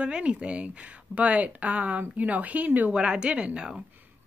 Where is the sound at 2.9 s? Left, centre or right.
Centre.